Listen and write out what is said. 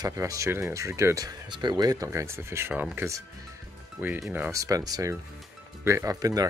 Type of attitude, I think that's really good. It's a bit weird not going to the fish farm because I've been there.